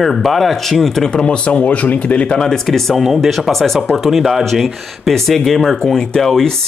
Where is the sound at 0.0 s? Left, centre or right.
Centre.